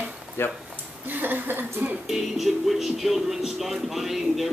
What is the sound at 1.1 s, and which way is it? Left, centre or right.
Speech, right.